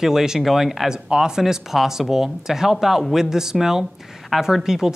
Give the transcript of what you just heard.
Circulation going as often as possible to help out with the smell. I've heard people